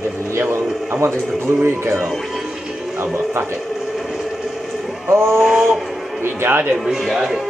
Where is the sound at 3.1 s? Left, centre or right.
Right.